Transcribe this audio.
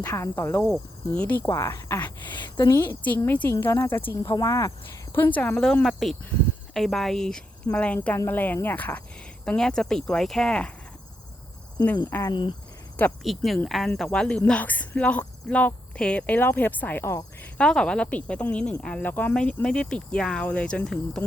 ทานต่อโรคอย่างนี้ดีกว่าอ่ะตัวนี้จริงไม่จริงก็น่าจะจริงเพราะว่าเพิ่งจะมาเริ่มมาติดไอใบแมลงกันแมลงเนี่ยค่ะ ตรงเนี้ยจะติดไว้แค่ หนึ่งอันกับอีกหนึ่งอันแต่ว่าลืมลอกเทปไอ้ลอกเทปใสออกก็กับว่าเราติดไว้ตรงนี้หนึ่งอัน แล้วก็ไม่ได้ติดยาวเลยจนถึงตรง